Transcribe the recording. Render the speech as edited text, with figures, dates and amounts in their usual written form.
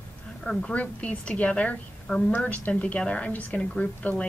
Or group these together, or merge them together. I'm just going to group the